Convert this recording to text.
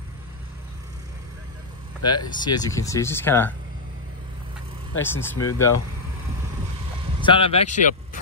That, see, as you can see, it's just kind of nice and smooth though. It's out of actually a